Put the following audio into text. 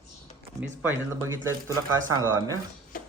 मीच पहिल्यांदा बघितलंय, तुला काय सांगावं आम्ही, हं?